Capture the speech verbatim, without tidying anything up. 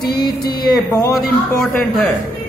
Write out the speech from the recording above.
T T A बहुत important है।